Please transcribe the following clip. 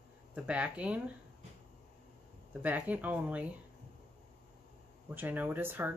The backing only, which I know it is hard.